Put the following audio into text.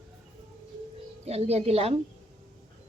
তেল দিয়ে দিলাম।